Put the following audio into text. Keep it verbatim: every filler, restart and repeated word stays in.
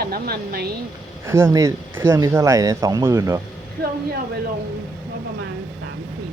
น้ำมันไหม เครื่องนี่เครื่องนี่เท่าไหร่เนี่ยสองหมื่นเหรอ เครื่องที่เอาไปลงก็ประมาณสามสี่